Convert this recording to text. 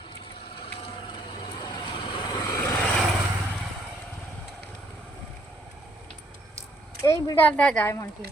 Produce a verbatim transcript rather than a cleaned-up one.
এই বিড়ালটা যায় মন্টি।